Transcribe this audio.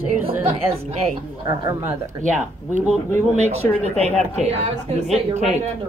Susan has cake for her mother. Yeah, we will make sure that they have cake. Yeah, I was gonna say, You get cake. you're right under.